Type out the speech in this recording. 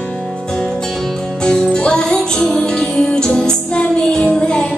Why can't you just let me lay?